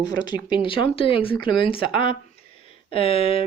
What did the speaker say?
Rocznik 50, jak zwykle Mensa A.